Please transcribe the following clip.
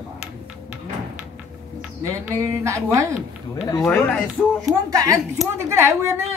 Nên lại đuổi. Đuổi lại xuống. Xuống cả xuống thì cứ để nguyên đi.